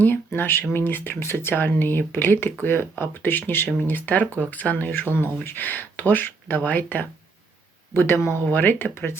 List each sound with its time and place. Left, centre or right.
0.3 s speech: left
1.5 s speech: left
7.9 s speech: left
8.4 s speech: left